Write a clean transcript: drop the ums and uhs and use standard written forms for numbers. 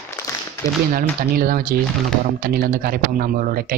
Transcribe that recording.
எப்படி இருந்தாலும் தண்ணியில் தான் வச்சு யூஸ் பண்ண போகிறோம். தண்ணியில் வந்து கரைப்போம். நம்மளோட கை.